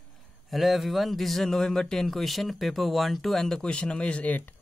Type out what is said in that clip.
Hello everyone, this is a November 10 question, paper 1-2, and the question number is 8.